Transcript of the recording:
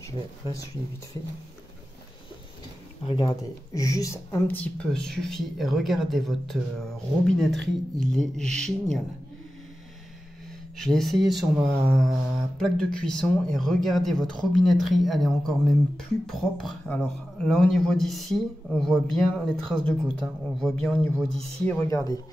Je vais ressuyer vite fait. Regardez, juste un petit peu suffit. Et regardez votre robinetterie, il est génial. Je l'ai essayé sur ma plaque de cuisson et regardez votre robinetterie, elle est encore même plus propre. Alors là, au niveau d'ici, on voit bien les traces de gouttes. Hein. On voit bien au niveau d'ici, regardez.